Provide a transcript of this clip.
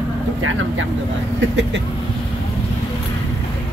Chú trả 500 được rồi.